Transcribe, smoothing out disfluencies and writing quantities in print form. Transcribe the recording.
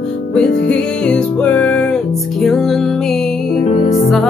With his words, killing me.